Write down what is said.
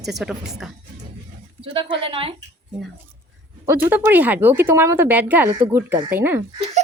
হচ্ছে ছোট ফুচকা। জুতা খোলে নয়। না, ও জুতো পরেই হাঁটবে। ও কি তোমার মতো ব্যাড গার্ল? ও তো গুড গার্ল, তাই না?